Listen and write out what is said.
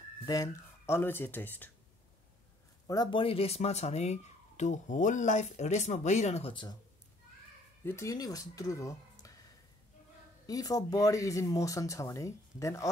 Then always at rest. एउटा body रेस्टमा छ भने त्यो होल लाइफ रेस्टमा भइरहन खोज्छ। यो त युनिभर्सल ट्रुथ हो। If a body is in motion छ भने then.